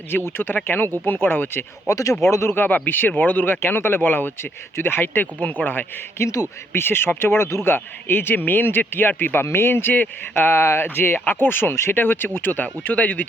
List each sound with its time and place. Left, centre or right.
0.3 s speech: left
1.9 s speech: left
2.3 s speech: left
6.1 s speech: left